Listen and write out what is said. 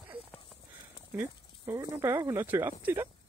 Nu börjar hon att tø op, titta.